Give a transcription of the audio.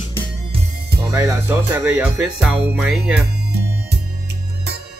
Còn đây là số series ở phía sau máy nha.